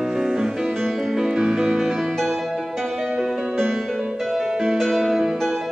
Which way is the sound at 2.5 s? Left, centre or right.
Centre.